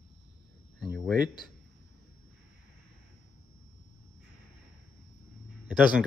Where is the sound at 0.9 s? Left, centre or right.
Centre.